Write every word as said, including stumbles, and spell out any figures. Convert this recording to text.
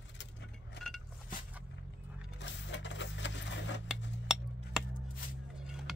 (no speech)